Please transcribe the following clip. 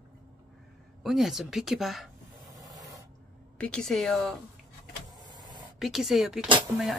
운이야, 좀 비켜봐. 비키세요. 비키세요. 비키. 어머야.